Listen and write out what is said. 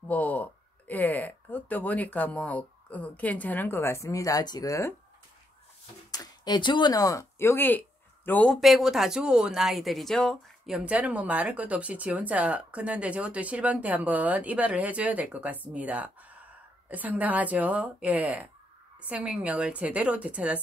뭐, 예, 흙도 보니까 뭐 괜찮은 것 같습니다, 지금. 예, 주워놓은 여기 로우 빼고 다 주워온 아이들이죠. 염자는 뭐 말할 것도 없이 지 혼자 컸는데 저것도 실방 때 한번 이발을 해줘야 될 것 같습니다. 상당하죠. 예, 생명력을 제대로 되찾았습니다.